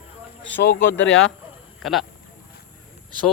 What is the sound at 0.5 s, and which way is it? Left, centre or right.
Speech, left.